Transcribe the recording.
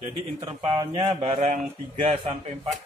Jadi intervalnya barang 3 sampai 4